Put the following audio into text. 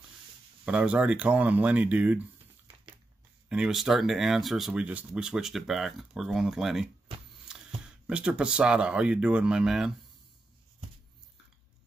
But I was already calling him Lenny Dude, and he was starting to answer, so we switched it back. We're going with Lenny. Mr. Posada, how you doing, my man?